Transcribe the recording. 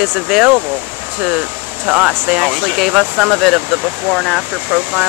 Is available to us. They actually gave us some of it, of the before and after profile.